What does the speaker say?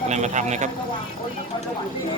อะไรมาทำนะครับ